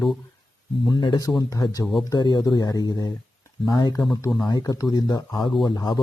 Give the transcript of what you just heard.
ಮುನ್ನಡೆಸುವಂತಹ ಜವಾಬ್ದಾರಿಯಾದರೂ ಯಾರಿಗಿದೆ? ನಾಯಕ ಮತ್ತು ನಾಯಕತ್ವದಿಂದ ಆಗುವ ಲಾಭ.